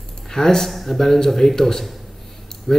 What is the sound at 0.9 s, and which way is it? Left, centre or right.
A man's voice, centre.